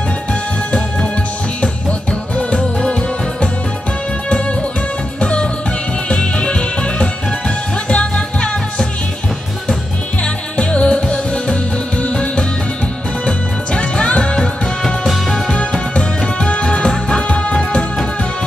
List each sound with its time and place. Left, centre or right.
0.3 s music: left
5.2 s music: left
10.2 s music: left
13.7 s music: left
15.0 s music: centre
15.9 s music: left